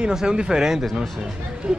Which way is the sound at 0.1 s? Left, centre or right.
Centre.